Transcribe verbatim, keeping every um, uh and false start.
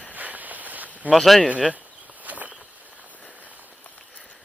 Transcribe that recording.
Marzenie, nie?